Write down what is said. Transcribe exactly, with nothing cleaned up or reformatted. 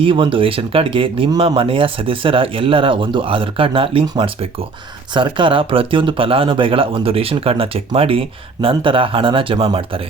ಈ ಒಂದು ರೇಷನ್ ಕಾರ್ಡ್ಗೆ ನಿಮ್ಮ ಮನೆಯ ಸದಸ್ಯರ ಎಲ್ಲರ ಒಂದು ಆಧಾರ್ ಕಾರ್ಡ್ನ ಲಿಂಕ್ ಮಾಡಿಸ್ಬೇಕು. ಸರ್ಕಾರ ಪ್ರತಿಯೊಂದು ಫಲಾನುಭವಿಗಳ ಒಂದು ರೇಷನ್ ಕಾರ್ಡ್ನ ಚೆಕ್ ಮಾಡಿ ನಂತರ ಹಣನ ಜಮಾ ಮಾಡ್ತಾರೆ.